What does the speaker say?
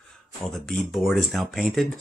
All the beadboard is now painted,